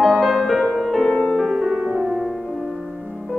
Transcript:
(no speech)